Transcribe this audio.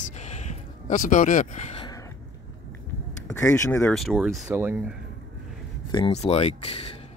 That's about it. Occasionally there are stores selling things like